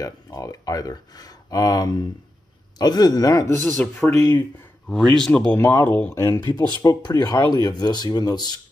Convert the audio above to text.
Yet either. Other than that, this is a pretty reasonable model, and people spoke pretty highly of this, even though it's